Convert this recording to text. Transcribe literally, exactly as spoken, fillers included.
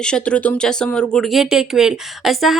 शत्रू तुमच्यासमोर गुडघे टेकवेल असा.